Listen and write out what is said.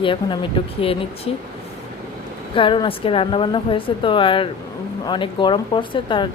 এখন আমি একটু খেয়ে নিচ্ছি, কারণ আজকে রান্নাবান্না হয়েছে তো, আর অনেক গরম পড়ছে, তার।